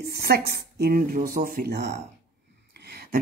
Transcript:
Sex in Drosophila.